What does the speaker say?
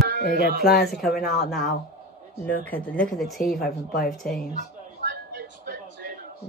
Here you go, players are coming out now. Look at the tifo from both teams.